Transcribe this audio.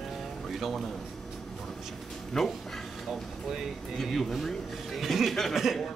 Bro, you don't wanna push it. Nope. I'll play a Give you a memory?